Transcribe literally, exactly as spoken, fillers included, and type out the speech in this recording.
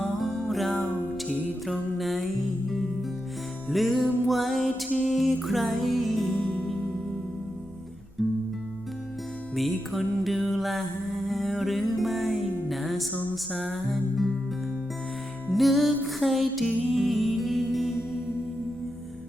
เราที่ตรงไหน ลืมไว้ที่ใคร มีคนดูแลหรือไม่น่าสงสาร นึกให้ดี